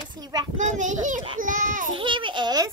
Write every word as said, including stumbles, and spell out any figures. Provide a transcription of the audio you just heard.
Records Mummy, he booklet. So here it is.